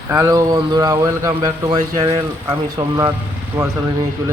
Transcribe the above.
Hello বন্ধুরা, welcome back to my channel. আমি সোমনাথ, তোমার সামনে নিয়ে চলে।